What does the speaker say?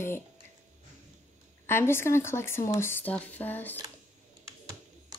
Wait. I'm just gonna collect some more stuff first.